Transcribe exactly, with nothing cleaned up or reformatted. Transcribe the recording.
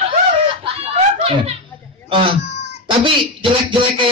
Eh. Ah, tapi jelek-jelek kayak.